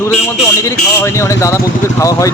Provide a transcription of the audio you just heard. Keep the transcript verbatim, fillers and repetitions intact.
মধ্যে অনেকেরই খাওয়া হয়নি, অনেক দাদা বন্ধুদের খাওয়া হয়নি।